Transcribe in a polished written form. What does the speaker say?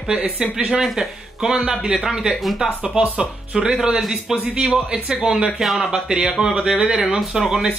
È semplicemente comandabile tramite un tasto posto sul retro del dispositivo e il secondo è che ha una batteria. Come potete vedere non sono connessi.